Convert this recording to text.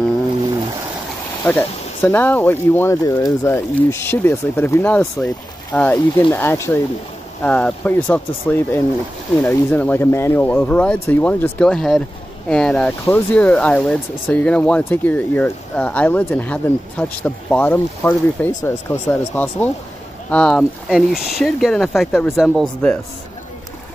Okay, so now what you want to do is you should be asleep, but if you're not asleep, you can actually put yourself to sleep and, you know, using it like a manual override. So you want to just go ahead and close your eyelids. So you're going to want to take your eyelids and have them touch the bottom part of your face, so as close to that as possible. And you should get an effect that resembles this.